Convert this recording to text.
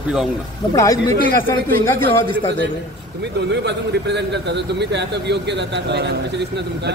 जावंक ना. पण आयज मिटींग आसतना तूं हिंगा कितें दिसता तर? तुम्ही दोनूय बाजूंक रिप्रेझेंट करता, तुम्ही थंय आतां योग्य जाता अशें दिसना तुमकां?